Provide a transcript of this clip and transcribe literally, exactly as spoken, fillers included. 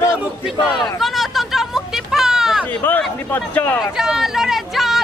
মুক্তি পাক, গণতন্ত্র মুক্তি পাক, নিপাত যাক। চলো রে।